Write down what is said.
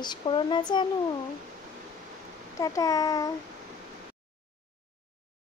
করো না যেন। টাটা।